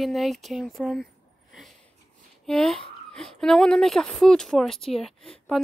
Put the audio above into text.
Egg came from. Yeah, and I want to make a food forest here, but.